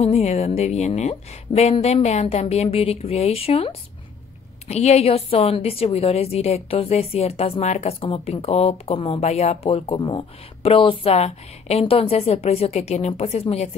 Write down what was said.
Ni de dónde vienen. Venden, vean también Beauty Creations. Y ellos son distribuidores directos de ciertas marcas como Pink Up, como By Apple, como Prosa. Entonces el precio que tienen pues es muy accesible.